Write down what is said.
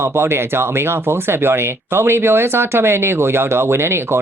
ပေါက်တဲ့အကြောင်းအမေကဖုန်းဆက်ပြောတယ်။ကုမ္ပဏီပျော်ပွဲစားထွက်မဲ့နေ့ကိုရောက်တော့ဝန်ထမ်းတွေအကုန်